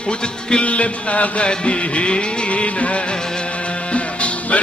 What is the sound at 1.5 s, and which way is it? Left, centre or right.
Music, left.